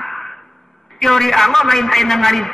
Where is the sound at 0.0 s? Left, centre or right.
Centre.